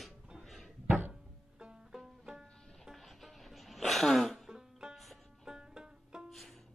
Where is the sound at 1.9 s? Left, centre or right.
Centre.